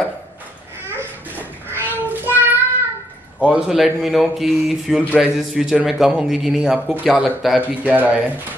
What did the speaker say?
Also let me know कि fuel prices future में कम होंगे कि नहीं, आपको क्या लगता है, आपकी क्या राय है।